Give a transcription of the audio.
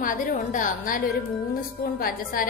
മധുരമുണ്ട്, എന്നാലും ഒരു 3 സ്പൂൺ പഞ്ചസാര.